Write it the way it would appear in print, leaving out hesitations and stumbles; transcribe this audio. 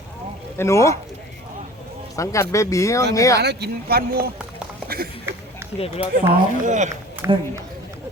ไอ้หนู สังกัดเบบีเขาอย่างเงี้ย แล้วกินก้อนหมู 2-1